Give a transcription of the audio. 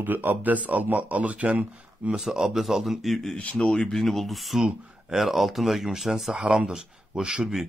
Abdest alırken mesela abdest aldın, içinde o ibriğini buldu su eğer altın ve gümüştense haramdır. Ve şurbi.